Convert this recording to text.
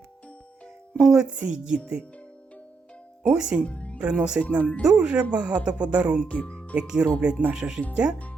Молодці, діти! Осінь приносить нам дуже багато подарунків, які роблять наше життя.